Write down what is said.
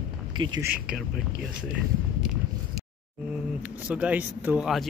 কিছু শিকার বাকি আছে। সো গাইস, তো আজ।